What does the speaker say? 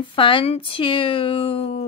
Fun to